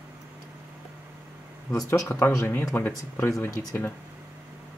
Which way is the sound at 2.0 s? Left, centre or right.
Left.